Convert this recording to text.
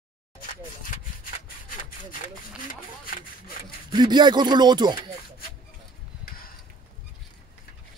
Plie bien et contrôle le retour.